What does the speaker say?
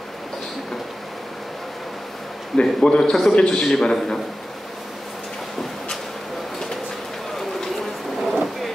없으십니까? 네, 모두 착석해 주시기 바랍니다.